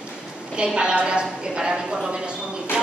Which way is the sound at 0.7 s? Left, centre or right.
Right.